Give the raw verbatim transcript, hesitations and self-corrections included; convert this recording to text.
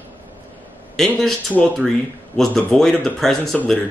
English two oh three was devoid of the presence of literature.